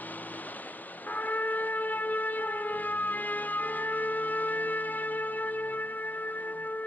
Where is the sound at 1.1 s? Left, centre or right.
Left.